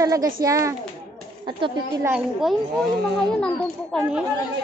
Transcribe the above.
Talaga siya. At papipilahin ko. Ayun po yung mga yun, nandun po kami.